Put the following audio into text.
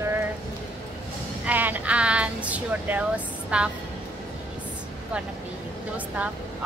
And I'm sure those stuff is gonna be, those stuff.